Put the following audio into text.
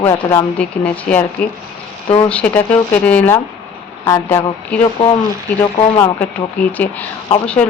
এত দাম দিয়ে কিনেছি আর কি। তো সেটাকেও কেটে নিলাম। আর দেখো কীরকম কীরকম আমাকে ঠকিয়েছে। অবশ্যই।